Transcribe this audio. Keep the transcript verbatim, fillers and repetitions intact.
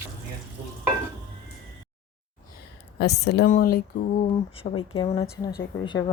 আসসালামু আলাইকুম, সবাই কেমন আছেন? আশা করি সবাই।